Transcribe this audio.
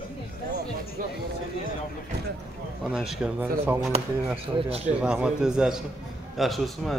Mana ishkorlar, assalomu alaykum, yaxshi, yaxshi, rahmat, o'zi yaxshi. Yaxshi bo'lsinmi?